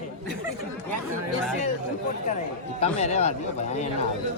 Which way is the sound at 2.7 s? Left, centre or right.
Left.